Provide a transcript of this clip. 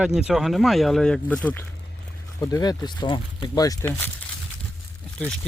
Цього немає, але якби тут подивитись, то, як бачите, стрючки.